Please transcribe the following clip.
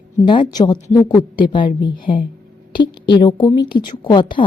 না যত্ন করতে পারবি। হ্যাঁ, ঠিক এরকমই কিছু কথা।